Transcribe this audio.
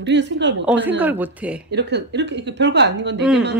우리는 생각을 못하는. 생각을 못해. 이렇게 별거 아닌 건 네 개만.